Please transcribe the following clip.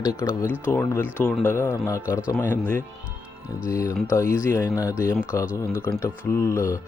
ఇక్కడ వెళ్తూ వెళ్తూ ఉండగా నాకు అర్థమైంది, ఇది అంత ఈజీ అయినది ఏం కాదు. ఎందుకంటే ఫుల్.